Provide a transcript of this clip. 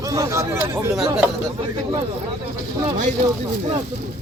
1500।